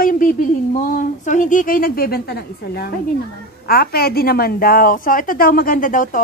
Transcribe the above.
Yung bibilhin mo. So, hindi kayo nagbebenta ng isa lang. Pwede naman. Ah, pwede naman daw. So, ito daw, maganda daw to.